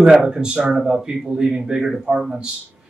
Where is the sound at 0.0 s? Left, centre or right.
Centre.